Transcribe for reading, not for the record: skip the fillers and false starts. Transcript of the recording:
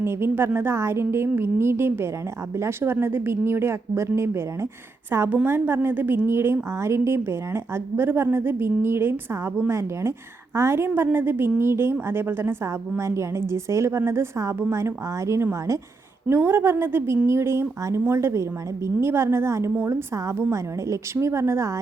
നെവിൻ പറഞ്ഞത് ആര്യന്റെയും ബിന്നിയുടെയും പേരാണ്. അഭിലാഷ് പറഞ്ഞത് ബിന്നിയുടെയും അക്ബറിന്റെയും പേരാണ്. സാബുമോൻ പറഞ്ഞത് ബിന്നിയുടെയും ആര്യന്റെയും പേരാണ്. അക്ബർ പറഞ്ഞത് ബിന്നിയുടെയും സാബുമാന്റെയാണ്. ആര്യൻ പറഞ്ഞത് ബിന്നിയുടെയും അതേപോലെ തന്നെ സാബുമാന്റെയാണ്. ജിസേൽ പറഞ്ഞത് സാബുമാനും ആര്യനുമാണ്. നൂറ പറഞ്ഞത് ബിന്നിയുടെയും അനുമോളുടെ പേരുമാണ്. ബിന്നി പറഞ്ഞത് അനുമോളും സാബുമാനുമാണ്. ലക്ഷ്മി പറഞ്ഞത്